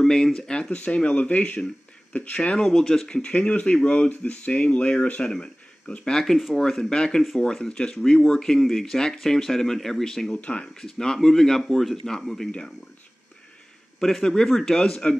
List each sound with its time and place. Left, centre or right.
0.0 s speech: centre
2.6 s speech: centre
3.2 s speech: left
6.1 s speech: centre
8.5 s speech: centre
10.3 s speech: left
10.7 s speech: centre
12.4 s speech: left
13.9 s speech: centre